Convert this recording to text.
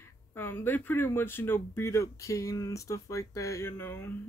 They pretty much, you know, beat up Kane and stuff like that, you know.